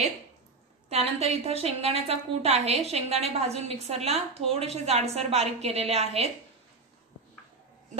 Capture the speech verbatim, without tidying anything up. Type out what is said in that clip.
त्यानंतर इथं शेंगदाण्याचा कूट आहे, शेंगदाणे भाजून मिक्सरला थोडेसे जाडसर बारीक केलेले आहेत.